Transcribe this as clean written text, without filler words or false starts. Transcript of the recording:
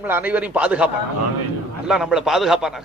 அனைவரையும் பாதுகாப்பான். அல்லாஹ் நம்மளை பாதுகாப்பானாக.